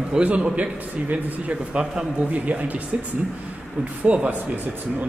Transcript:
Größeren Objekt. Sie werden sich sicher gefragt haben, wo wir hier eigentlich sitzen und vor was wir sitzen.